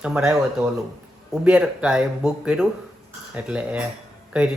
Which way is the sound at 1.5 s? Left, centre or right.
Centre.